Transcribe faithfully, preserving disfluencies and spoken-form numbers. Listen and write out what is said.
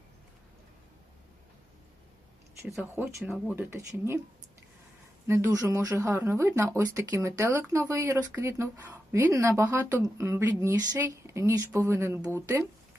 Чи захоче наводити, чи ні. Не дуже, може, гарно видно. Ось такий метелик новий розквітнув. Він набагато блідніший, ніж повинен бути.